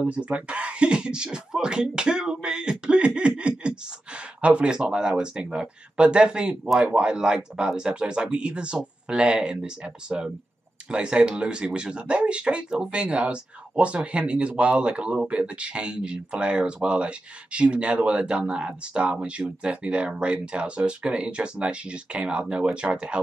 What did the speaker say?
It's just like, please, just fucking kill me, please. Hopefully it's not like that with Sting though. But definitely like what I liked about this episode is like we even saw Flair in this episode. Like saying Lucy, which was a very strange little thing that I was also hinting as well, like a little bit of the change in Flair as well. That she never would have done that at the start when she was definitely there in Raventail. So it's kind of interesting that she just came out of nowhere, tried to help.